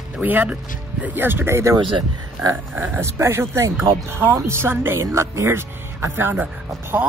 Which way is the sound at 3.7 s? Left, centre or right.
Right.